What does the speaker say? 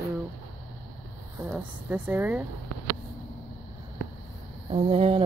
This area. And then